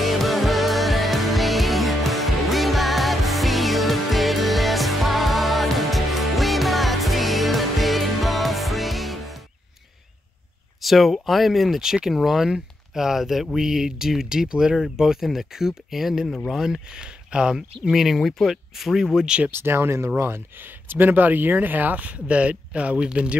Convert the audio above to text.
So I am in the chicken run that we do deep litter both in the coop and in the run, meaning we put free wood chips down in the run. It's been about a year and a half that we've been doing.